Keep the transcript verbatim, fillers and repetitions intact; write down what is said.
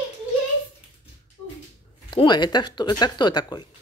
Ой, это что, это кто такой?